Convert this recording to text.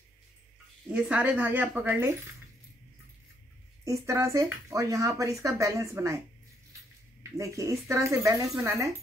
ये सारे धागे आप पकड़ लें इस तरह से और यहाँ पर इसका बैलेंस बनाएं। देखिए इस तरह से बैलेंस बनाना है।